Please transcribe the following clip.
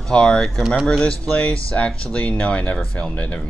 Park. Remember this place? Actually, no, I never filmed it. Never